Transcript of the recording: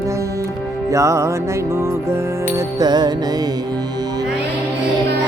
யானை முகத்தனை.